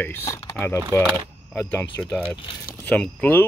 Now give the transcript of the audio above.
Out of a dumpster dive. Some glue.